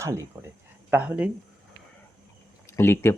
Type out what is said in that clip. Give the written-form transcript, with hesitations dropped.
খালি করে। তাহলে লিখতে।